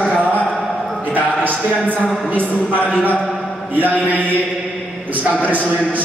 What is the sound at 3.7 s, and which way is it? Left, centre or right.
A woman's voice, right.